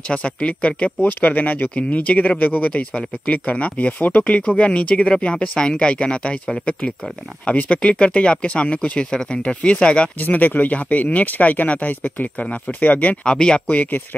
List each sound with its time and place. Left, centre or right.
0.1 s speech: left
1.2 s speech: left
10.2 s speech: left
13.2 s speech: centre